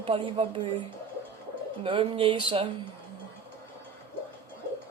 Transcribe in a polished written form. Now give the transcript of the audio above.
Paliwa były mniejsze.